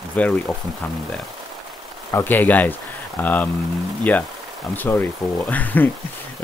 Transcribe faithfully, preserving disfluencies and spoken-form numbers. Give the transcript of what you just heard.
Very often coming there. Okay, guys, um, yeah, I'm sorry for.